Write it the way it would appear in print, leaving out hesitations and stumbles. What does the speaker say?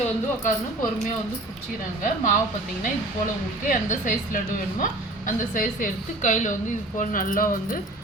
வந்து உட்காந்து பொறுமையாக வந்து பிடிச்சிக்கிறாங்க. மாவு பார்த்தீங்கன்னா இது போல் உங்களுக்கு எந்த சைஸ் லட்டு வேணுமோ அந்த சைஸ் எடுத்து கையில் வந்து இது போல் நல்லா வந்து.